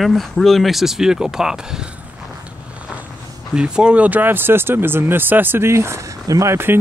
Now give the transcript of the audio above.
Really makes this vehicle pop. The four-wheel drive system is a necessity, in my opinion.